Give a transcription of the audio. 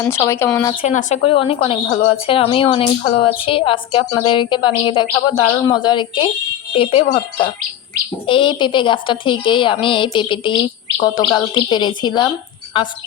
সবাই কেমন আছেন? আশা করি অনেক অনেক ভালো আছেন। আমিও অনেক ভালো আছি। আজকে আপনাদেরকে বানিয়ে দেখাবো দারুণ মজার একটি পেঁপে ভর্তা। এই পেঁপে গাছটা থেকেই আমি এই পেঁপেটি গতকালকে পেরেছিলাম। আজকে।